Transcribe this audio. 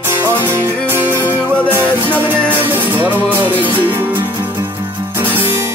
On you. Well, there's nothing in this world I wouldn't do.